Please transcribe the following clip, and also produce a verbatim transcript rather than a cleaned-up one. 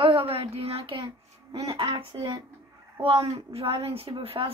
I hope I do not get in an accident while I'm driving super fast.